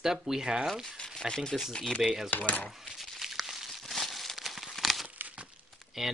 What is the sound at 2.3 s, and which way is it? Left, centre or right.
Speech, left.